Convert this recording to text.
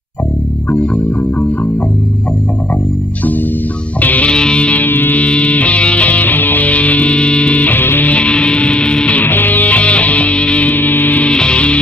(no speech)